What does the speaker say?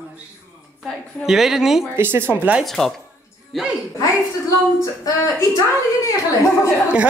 Ja, ik vind Je weet het niet? Is dit van blijdschap? Nee, hij heeft het land Italië neergelegd.